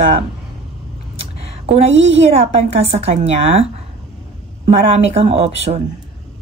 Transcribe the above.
Kung nahihirapan ka sa kanya, marami kang option.